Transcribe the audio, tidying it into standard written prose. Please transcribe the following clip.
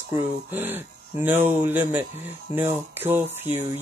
Screw. No limit, no curfew.